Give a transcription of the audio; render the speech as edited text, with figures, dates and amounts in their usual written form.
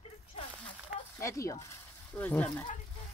Ne diyorum? Özleme.